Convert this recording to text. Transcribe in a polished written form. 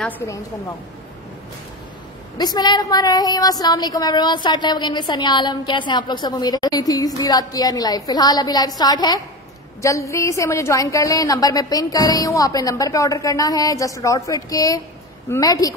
उसकी रेंज बनवाऊं। बिस्मिल्लाहिर्रहमानिर्रहीम, अस्सलाम वालेकुम everyone, start live again with Sania Alam. कैसे हैं आप लोग सब? उम्मीद है थी इसलिए रात किया नहीं लाइव। फिलहाल अभी लाइव स्टार्ट है, जल्दी से मुझे ज्वाइन कर लें। नंबर मैं पिन कर रही हूँ, आपने नंबर पे ऑर्डर करना है जस्ट आउटफिट के। मैं ठीक।